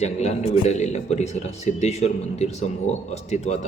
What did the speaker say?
जंगलाने वेढलेल्या परिसरात सिद्धेश्वर मंदिर समूह अस्तित्वात.